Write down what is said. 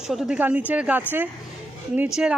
চতুর্দিকে আর নিচের গাছে, নিচের।